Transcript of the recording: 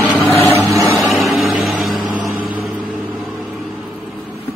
(no speech)